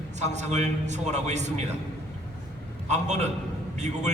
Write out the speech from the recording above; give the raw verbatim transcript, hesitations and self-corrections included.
상상을 초월하고 있습니다. 안보는 미국을